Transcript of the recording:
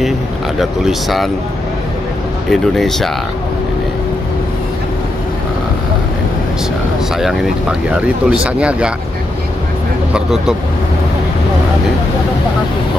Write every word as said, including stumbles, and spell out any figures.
Ada tulisan Indonesia ini. Nah, Indonesia. Sayang ini di pagi hari tulisannya agak tertutup. Nah, ini.